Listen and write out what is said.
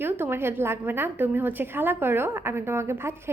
তোমার হেল্প লাগবে না, তুমি হচ্ছে খেলা করো, আমি তোমাকে ভাত খাই।